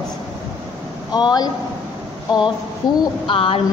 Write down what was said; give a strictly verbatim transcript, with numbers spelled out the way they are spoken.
All of who are.